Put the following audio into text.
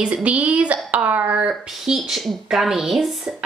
These are peach gummies.